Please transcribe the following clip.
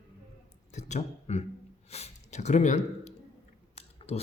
됐죠? 자, 그러면 또.